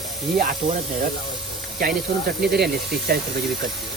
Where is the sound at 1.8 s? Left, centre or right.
Right.